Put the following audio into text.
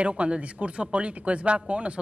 Pero cuando el discurso político es vacuo, nosotros